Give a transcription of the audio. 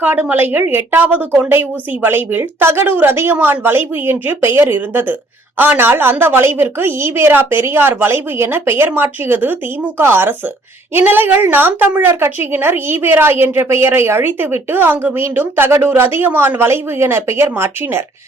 மலையில் 8வது கொண்டை ஊசி வளைவில் தகடூர் அதியமான் வளைவு என்று பெயர் இருந்தது. ஆனால் அந்த வளைவிற்கு ஈவேரா பெரியார் வளைவு என பெயர் மாற்றியது திமுக அரசு. இந்நிலையில் நாம் தமிழர் கட்சியினர் ஈவேரா என்ற பெயரை அழித்துவிட்டு அங்கு மீண்டும் தகடூர் அதியமான் வளைவு என பெயர் மாற்றினர்.